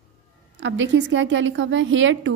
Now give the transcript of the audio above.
अब देखिए इसके क्या लिखा हुआ है, हेयर टू।